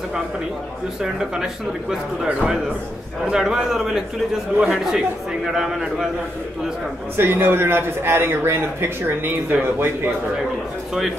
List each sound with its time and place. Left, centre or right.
1.0 s a man's voice: centre
7.2 s a man's voice: right